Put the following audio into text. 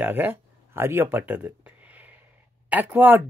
அறியப்பட்டது. அக்வா.